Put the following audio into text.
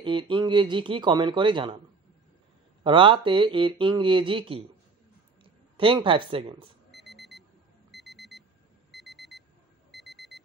এর ইংরেজি কি কমেন্ট করে জানান। রাতে এর ইংরেজি কি? Think 5 seconds.